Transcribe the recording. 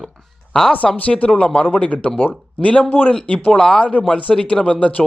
ആ സംശയത്തിനുള്ള മറുപടി കിട്ടുമ്പോൾ നിലമ്പൂരിൽ ഇപ്പോൾ ആര് മത്സരിക്കണമെന്ന